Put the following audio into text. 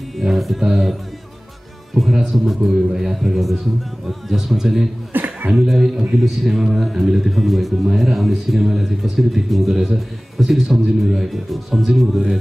यता पोखरासम्मको एउटा यात्रा गर्दैछौँ, जसमा चाहिँ नि हामीलाई अघिल्लो सिनेमामा हामीलाई देखाउनु भएको माया र आउने सिनेमालाई चाहिँ कसरी देख्नु हुँदो रहेछ, कसरी सम्झिनु हुँदो रहेछ।